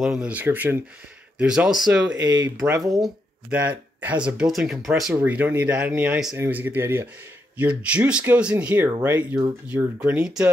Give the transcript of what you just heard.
Below in the description. There's also a Breville that has a built-in compressor where you don't need to add any ice. Anyways, you get the idea. Your juice goes in here, right? Your granita,